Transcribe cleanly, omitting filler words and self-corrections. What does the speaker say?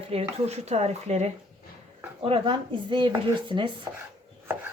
Turşu tarifleri oradan izleyebilirsiniz.